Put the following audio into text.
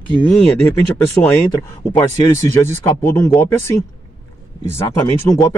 Maquininha, de repente a pessoa entra, o parceiro esses dias escapou de um golpe assim. Exatamente num golpe.